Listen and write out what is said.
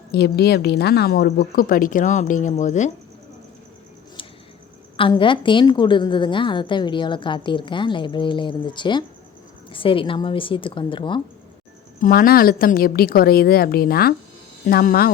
எப்படி அப்படின்னா, நாம் ஒரு புக்கு படிக்கிறோம் அப்படிங்கும்போது அங்கே தேன் கூடு இருந்ததுங்க. அதை தான் வீடியோவில் காட்டியிருக்கேன். லைப்ரரியில் இருந்துச்சு. சரி, நம்ம விஷயத்துக்கு வந்துடுவோம். மன அழுத்தம் எப்படி குறையுது அப்படின்னா, நம்ம